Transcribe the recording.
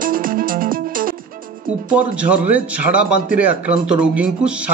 ଉପରଝରରେ ଝାଡ଼ା ବାନ୍ତିରେ ଆକ୍ରାନ୍ତ ରୋଗୀଙ୍କୁ।